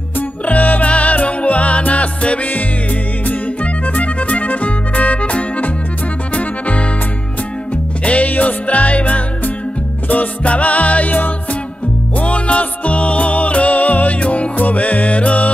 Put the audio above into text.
Robaron Guanaceví. Ellos traían dos caballos, un oscuro y un jovero.